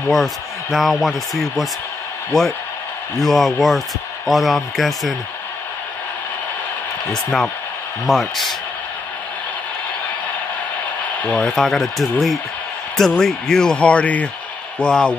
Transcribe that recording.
Worth. Now I want to see what you are worth. Although I'm guessing it's not much. Well, if I gotta delete you, Hardy, well, I